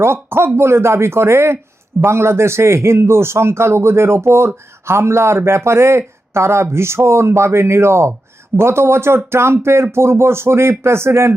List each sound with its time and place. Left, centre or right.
0.0 s a man's voice: right